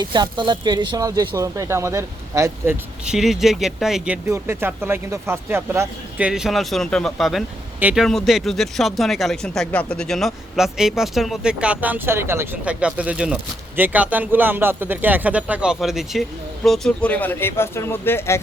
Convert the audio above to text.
এই চারতলা ট্রেডিশনাল যে শোরুমটা, এটা আমাদের সিঁড়ির যে গেটটা, এই গেট দিয়ে উঠলে চারতলায় কিন্তু ফার্স্টে আপনারা ট্রেডিশনাল শোরুমটা পাবেন। এটার মধ্যে A to Z সব ধরনের কালেকশন থাকবে আপনাদের জন্য। প্লাস এই পাঁচটার মধ্যে কাতান শাড়ির কালেকশন থাকবে আপনাদের জন্য, যে কাতানগুলো আমরা আপনাদেরকে 1000 টাকা অফারে দিচ্ছি প্রচুর পরিমাণে। এই পাঁচটার মধ্যে।